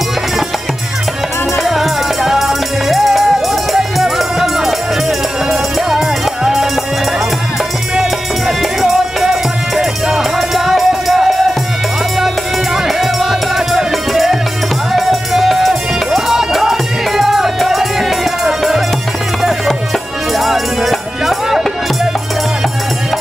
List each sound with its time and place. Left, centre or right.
1.6 s music: centre
7.9 s music: centre
12.8 s music: centre
20.3 s music: centre